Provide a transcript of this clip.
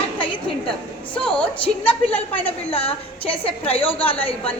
అయ్యి తింటారు. సో చిన్న పిల్లల పైన వీళ్ళ చేసే ప్రయోగాలు ఇవన్నీ.